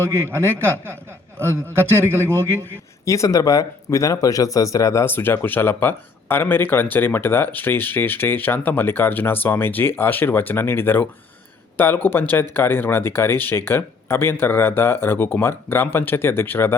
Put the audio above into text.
ಹೋಗಿ ಅನೇಕ ಕಚೇರಿಗಳಿಗೆ ಹೋಗಿ. ಈ ಸಂದರ್ಭ ವಿಧಾನ ಪರಿಷತ್ ಸದಸ್ಯರಾದ ಸುಜಾ ಕುಶಾಲಪ್ಪ, ಅರಮೇರಿ ಕಳಂಚೇರಿ ಮಠದ ಶ್ರೀ ಶ್ರೀ ಶ್ರೀ ಶಾಂತಮಲ್ಲಿಕಾರ್ಜುನ ಸ್ವಾಮೀಜಿ ಆಶೀರ್ವಚನ ನೀಡಿದರು. ತಾಲೂಕು ಪಂಚಾಯತ್ ಕಾರ್ಯನಿರ್ವಹಣಾಧಿಕಾರಿ ಶೇಖರ್, ಅಭಿಯಂತರರಾದ ರಘುಕುಮಾರ್, ಗ್ರಾಮ ಪಂಚಾಯತಿ ಅಧ್ಯಕ್ಷರಾದ.